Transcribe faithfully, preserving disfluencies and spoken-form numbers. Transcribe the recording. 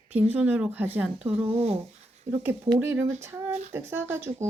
빈손으로 가지 않도록 이렇게 보리를 잔뜩 싸가지고.